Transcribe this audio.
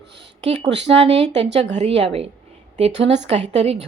की कृष्णाने त्यांच्या घरी यावे, तेथूनच काहीतरी.